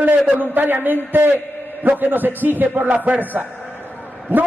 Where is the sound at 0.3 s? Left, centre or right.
Right.